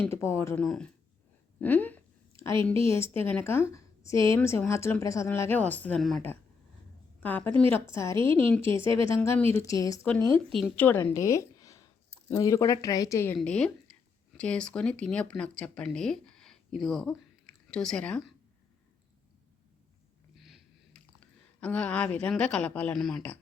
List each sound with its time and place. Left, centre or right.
0.0 s a woman's voice: centre
8.0 s speech: right
8.4 s a woman's voice: centre
10.5 s a woman's voice: centre
20.3 s a sound: centre